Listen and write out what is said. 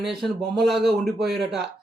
గణేశన్ బొమ్మలాగా ఉండిపోయారట.